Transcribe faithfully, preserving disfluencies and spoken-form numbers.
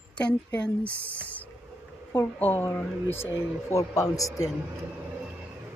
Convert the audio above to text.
ten pence. Four or you say four pounds ten.